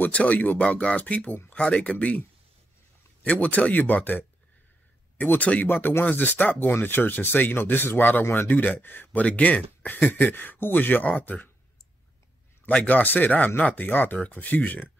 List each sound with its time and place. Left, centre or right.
0.0 s speech: left
3.3 s speech: left
12.8 s speech: left